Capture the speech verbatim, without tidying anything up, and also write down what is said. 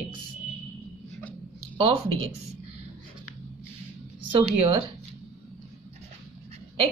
X of dx. So here